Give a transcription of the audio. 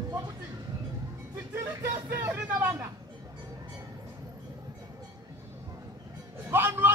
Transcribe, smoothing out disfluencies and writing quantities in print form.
Kwakuti tiri tese here navana vanhu.